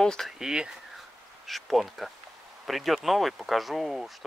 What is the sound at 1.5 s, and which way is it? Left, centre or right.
Speech, centre.